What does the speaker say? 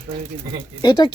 এটা।